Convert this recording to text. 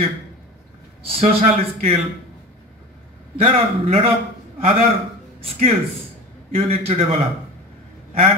Social skill, there are a lot of other skills you need to develop. And